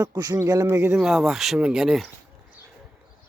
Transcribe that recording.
Kuşun geleme gidim ha, bak şimdi geliyor.